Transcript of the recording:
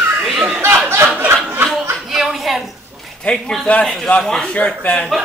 Wait a minute. He only had... Take your glasses off your shirt then.